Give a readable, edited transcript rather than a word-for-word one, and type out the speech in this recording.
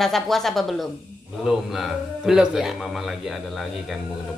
Rasa puas apa belum? Belum lah. Belum ya? Mama lagi ada lagi kan.